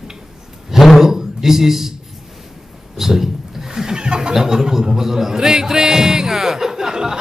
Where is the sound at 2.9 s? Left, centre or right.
Centre; by 4.3 s right.